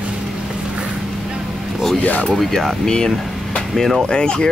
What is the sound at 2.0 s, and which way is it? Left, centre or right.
Speech, left.